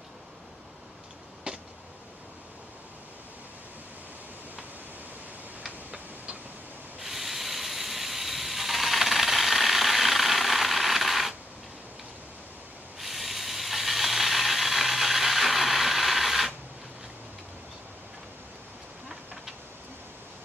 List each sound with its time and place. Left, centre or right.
1.5 s a sound: right
7.0 s ratchet: centre
13.0 s ratchet: centre